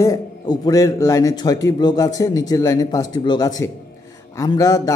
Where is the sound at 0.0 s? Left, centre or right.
Centre.